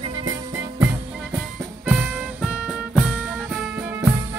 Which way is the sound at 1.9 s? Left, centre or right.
Centre.